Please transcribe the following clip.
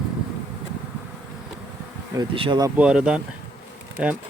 Evet, inşallah bu aradan hem